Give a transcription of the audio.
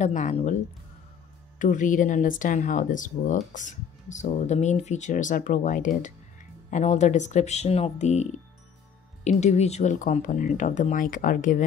A manual to read and understand how this works. So the main features are provided and all the description of the individual component of the mic are given.